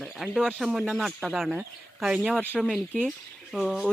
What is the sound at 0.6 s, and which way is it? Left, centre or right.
Speech, centre.